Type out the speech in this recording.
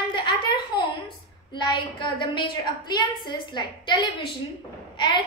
And at our homes, like the major appliances like television, air